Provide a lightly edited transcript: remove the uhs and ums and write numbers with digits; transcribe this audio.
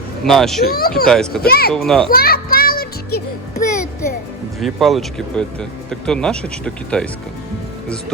Наші, китайська, так то вона Два палочки пити. Дві палички пити. Так то наша чи то китайська? З